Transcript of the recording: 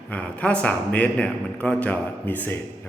ถ้า 3 เมตรเนี่ยมันก็จะมีเศษนะ